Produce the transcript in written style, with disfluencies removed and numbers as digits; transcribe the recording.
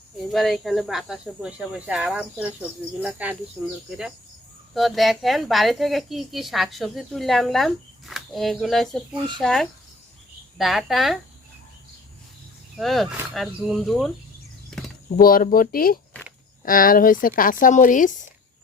এবার এখানে বাতাসে বসে বসে আরাম করে সবজিগুলো কাটি সুন্দর করে। তো দেখেন বাড়ি থেকে কি কি শাক সবজি তুলে আনলাম। এগুলো হচ্ছে পুঁই শাক, ডাঁটা, হ্যাঁ, আর দুন্দুল, বরবটি, আর হয়েছে কাঁচামরিচ।